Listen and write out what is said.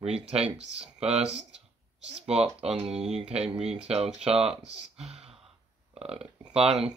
Retakes first spot on the UK retail charts. Final.